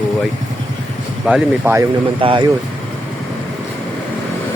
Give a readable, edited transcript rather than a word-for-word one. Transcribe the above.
Buhay. Bali, may payong naman tayo eh.